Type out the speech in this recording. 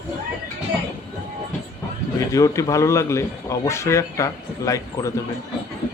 ভিডিওটি ভালো লাগলে অবশ্যই একটা লাইক করে দেবেন।